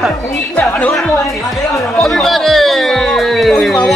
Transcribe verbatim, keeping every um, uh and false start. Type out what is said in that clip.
Happy birthday.